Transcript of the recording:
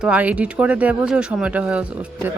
তো আর এডিট করে দেবো যে সময়টা হয়ে উঠতে।